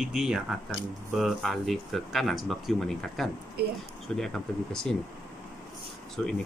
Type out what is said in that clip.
yang akan beralih ke kanan sebab Q meningkatkan. Iya. So dia akan pergi ke sini. So ini.